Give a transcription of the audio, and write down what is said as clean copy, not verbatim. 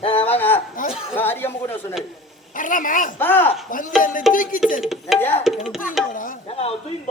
வாங்க. அரியாம கூட சொன்னாரு. வரலாமா? வா. வந்து என்னை தூக்கி சரி. என்னது? என்னை தூக்கி போடா. ஏங்க, அவன் தூக்கி.